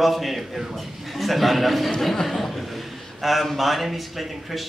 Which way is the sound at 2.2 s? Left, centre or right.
Centre.